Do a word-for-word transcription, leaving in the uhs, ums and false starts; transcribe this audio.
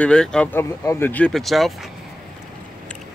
Of, of, of the Jeep itself.